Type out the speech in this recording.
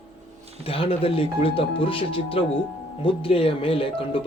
ಧ್ಯಾನದಲ್ಲಿ ಕುಳಿತ ಪುರುಷ ಚಿತ್ರವು ಮುದ್ರೆಯ ಮೇಲೆ ಕಂಡು.